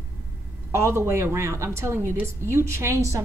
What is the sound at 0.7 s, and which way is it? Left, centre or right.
A woman's voice, right.